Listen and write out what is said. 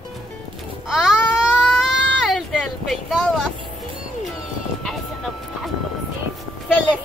Ah, el del peinado así. A ese anda buscando, sí. Se le